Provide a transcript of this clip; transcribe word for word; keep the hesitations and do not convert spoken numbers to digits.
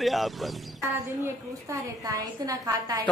यहाँ पर। सारा दिन ये ठूसता रहता है, इतना खाता है।